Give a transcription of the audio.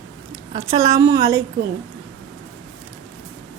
அஸ்ஸலாமு அலைக்கும்.